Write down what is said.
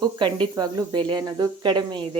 ಖಂಡಿತವಾಗ್ಲೂ ಬೆಲೆ ಅನ್ನೋದು ಕಡಿಮೆ ಇದೆ.